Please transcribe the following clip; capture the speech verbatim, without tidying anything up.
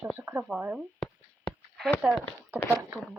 Все, закриваємо. Давайте тепер тут.